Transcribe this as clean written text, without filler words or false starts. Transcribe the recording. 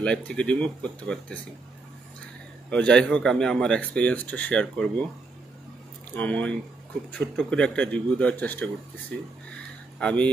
Life থেকে remove করতে পারতেছি। তো যাই হোক, আমি আমার এক্সপিরিয়েন্সটা শেয়ার করব। আমি খুব ছোট্ট করে একটা রিভিউ দেওয়ার চেষ্টা করতেছি। আমি